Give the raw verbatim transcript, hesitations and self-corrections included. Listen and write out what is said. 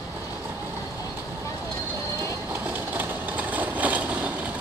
(no speech)